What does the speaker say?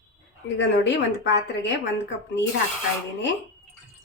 ಈಗ ನೋಡಿ, ಒಂದು ಪಾತ್ರೆಗೆ 1 ಕಪ್ ನೀರು ಹಾಕ್ತಾ ಇದ್ದೀನಿ.